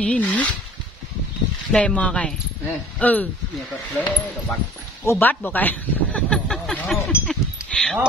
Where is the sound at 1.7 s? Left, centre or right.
Centre.